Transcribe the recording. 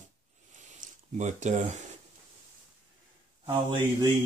But I'll leave these.